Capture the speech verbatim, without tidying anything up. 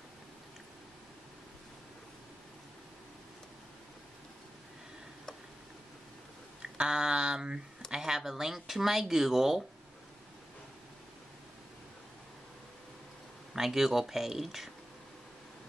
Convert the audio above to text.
Um, I have a link to my Google, my Google page.